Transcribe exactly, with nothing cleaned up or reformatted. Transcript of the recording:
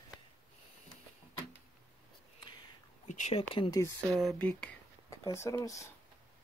We check in these uh, big capacitors.